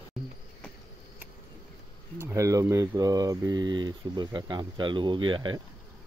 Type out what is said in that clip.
Hello मित्रों, अभी सुबह का काम चालू हो गया है।